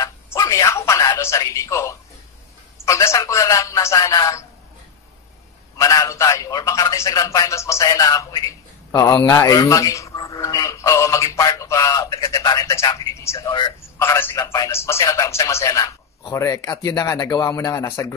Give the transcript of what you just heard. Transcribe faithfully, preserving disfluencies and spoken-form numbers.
For me, ako panalo sarili ko. Pagdasal ko na lang na sana manalo tayo or makarating sa Grand Finals, masaya na ako eh. Oo nga eh. Or maging, oo, maging part of uh, American Got Talent, the Champion Edition, or makarating sa Grand Finals. Masaya na tayo, masaya, masaya na ako. Correct. At yun na nga, nagawa mo na nga, nasa.